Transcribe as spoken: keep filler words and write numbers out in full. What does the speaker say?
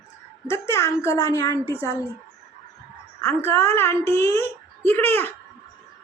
बघ ते अंकल आणि आंटी चालली. अंकल, आंटी, इकडे या.